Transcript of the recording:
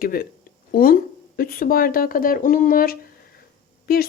Gibi un, 3 su bardağı kadar unum var. 1